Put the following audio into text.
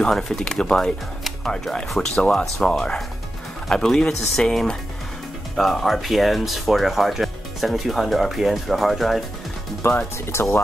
250 gigabyte hard drive, which is a lot smaller. I believe it's the same RPMs for the hard drive, 7200 RPMs for the hard drive, but it's a lot.